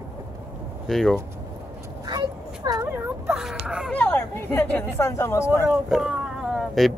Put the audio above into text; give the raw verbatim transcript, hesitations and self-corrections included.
Here you go. I photobomb. Taylor, pay attention. The sun's almost gone. Hey,